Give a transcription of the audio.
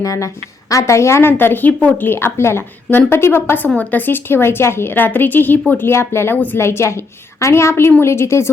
नाही. आता यानंतर ही पोटली आपल्याला गणपती बाप्पासमोर तशीच ठेवायची आहे. रात्रीची ही पोटली आपल्याला उचलायची आहे आणि आपली मुले जिथे